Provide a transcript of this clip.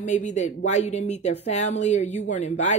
Maybe that why you didn't meet their family or you weren't invited.